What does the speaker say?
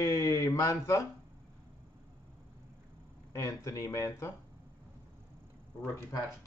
Mantha. Anthony Mantha. Rookie patch.